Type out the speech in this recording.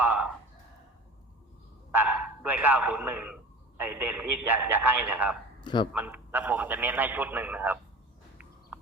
ตัดด้วย 901 ไอเด่นที่จะให้นะครับ ครับ มันแล้วผมจะเน้นให้ชุดหนึ่งนะครับ